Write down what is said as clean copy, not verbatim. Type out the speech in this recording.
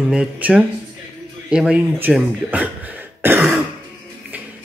Match e va in Champions.